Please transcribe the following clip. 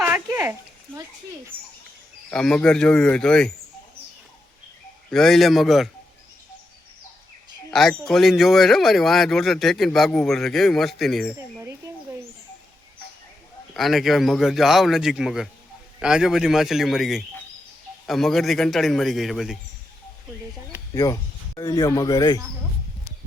આ કે મચ્છી. આ મગર જોવી હોય તોય જોઈ લે મગર. આંખ ખોલીને જોવે છે મારી વાંહે દોડશે, ઠેકીને ભાગવું પડશે. કેવી મસ્તીની છે. મરી કેમ ગયું? આને કહેવાય મગર. જો આવ નજીક મગર. આ જો બધી માછલીઓ મરી ગઈ. આ મગરથી કંટાળીને મરી ગઈ છે બધી. જો જોઈ લ્યો મગર એ.